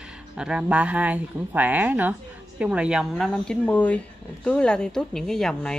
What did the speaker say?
RAM 32 thì cũng khỏe nữa. Nói chung là dòng 5590 cứ Latitude những cái dòng này.